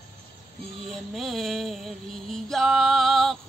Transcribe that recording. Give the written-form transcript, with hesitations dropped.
ये मेरी।